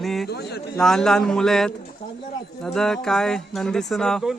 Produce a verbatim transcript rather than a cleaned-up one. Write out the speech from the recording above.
आणि लहान लहान मुलं आहेत. दादा, काय नंदीचं नाव?